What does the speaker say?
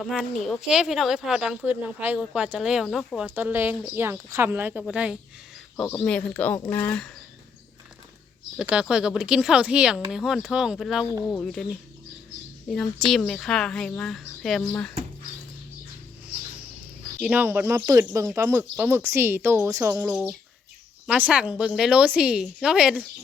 ະມານນີ້ ໂອເຄ ພີ່ນ້ອງເອີຍ ພາດັงພື້ນດັงไฟกว่าจะแล้วเนาะ เพราะว่าตอนแลงอย่างก็ค่ำหลายก็บ่ได้ พ่อกับแม่เพิ่นก็ออกนา แล้วก็ข้อยก็บ่ได้กินข้าวเที่ยงนี่ ฮ้อนท้องเป็นลาววูอยู่เดี๋ยวนี้ นี่น้ำจิ้มแม่ค้าให้มา แถมมา พี่น้อง บัดมาปืดเบิ่งปลาหมึก ปลาหมึก 4 โต 2 โล มาสั่งเบิ่งได้โล 4 เนาะเพน